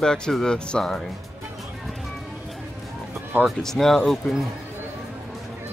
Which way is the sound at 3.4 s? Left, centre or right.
Centre.